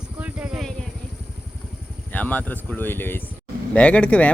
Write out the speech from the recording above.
ഞാൻ മാത്രം സ്കൂളിൽ പോയില്ല ഗൈസ്. ബാഗ് എടുക്ക്, വേഗം.